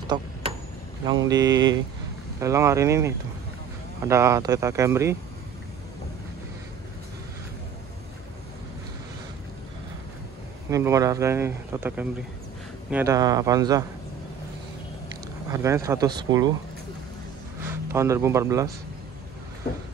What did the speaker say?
Stok yang di lelang hari ini nih tuh. Ada Toyota Camry. Ini belum ada harganya nih Toyota Camry. Ini ada Avanza. Harganya 110 tahun 2014.